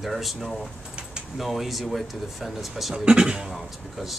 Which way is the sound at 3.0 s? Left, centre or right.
Centre.